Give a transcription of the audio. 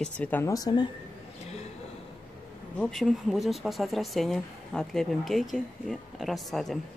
С цветоносами. В общем, будем спасать растения. Отлепим кейки и рассадим.